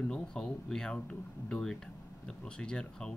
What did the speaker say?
Know how we have to do it, the procedure how.